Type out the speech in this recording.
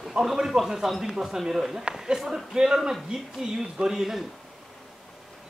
अर्को पनि प्रश्न छ, अन्तिम प्रश्न मेरो होइन, यसबाट ट्रेलरमा गीत चाहिँ युज गरिएन नि?